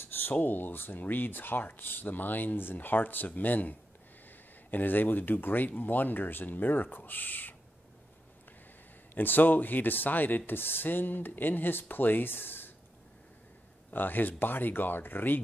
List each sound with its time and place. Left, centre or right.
0.0 s speech: left
9.1 s speech: left
13.8 s speech: left